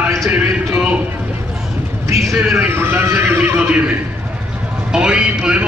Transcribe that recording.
A este evento dice de la importancia que el mismo tiene. Hoy podemos